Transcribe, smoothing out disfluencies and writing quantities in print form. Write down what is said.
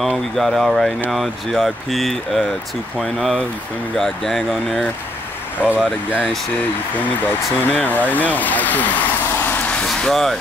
We got out right now, GIP 2.0, you feel me? Got gang on there, all lot of gang shit, you feel me? Go tune in right now. iTunes. Subscribe.